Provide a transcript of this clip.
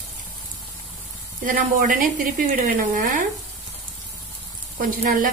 இதை நம்ம உடனே திருப்பி விட வேணுங்க. கொஞ்சம் நல்லா.